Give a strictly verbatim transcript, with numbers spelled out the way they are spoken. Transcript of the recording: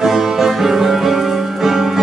(no speech)